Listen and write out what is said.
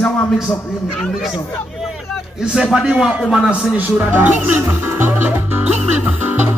I want mix up, him mix up. He said, if I didn't want woman to sing, should have dance. Come in. Come in.